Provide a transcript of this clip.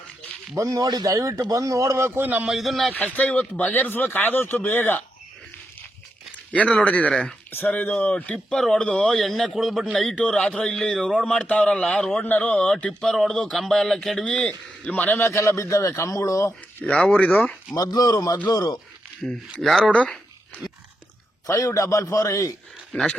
ಬಂದು ನೋಡಿ, ದಯವಿಟ್ಟು ಬಂದು ನೋಡಬೇಕು. ನಮ್ಮ ಇದನ್ನ ಕಷ್ಟ ಇವತ್ತು ಬಗೆಹರಿಸ್ಬೇಕು ಆದಷ್ಟು ಬೇಗ. ಏನ್ರಲ್ಲಿ ಹೊಡೆದಿದ್ದಾರೆ? ಸರ್, ಇದು ಟಿಪ್ಪರ್ ಹೊಡೆದು ಎಣ್ಣೆ ಕುಡಿದ್ಬಿಟ್ಟು ನೈಟು ರಾತ್ರಿ ಇಲ್ಲಿ ರೋಡ್ ಮಾಡ್ತಾವ್ರಲ್ಲ ರೋಡ್ನರು, ಟಿಪ್ಪರ್ ಹೊಡೆದು ಕಂಬ ಎಲ್ಲ ಕೆಡವಿ ಇಲ್ಲಿ ಮನೆ ಮ್ಯಾಕೆಲ್ಲ ಬಿದ್ದವೆ ಕಂಬಗಳು. ಯಾವ ಊರಿದು? ಮದ್ಲೂರು, ಮದ್ಲೂರು. ಯಾವ ರೋಡು? 544A. National.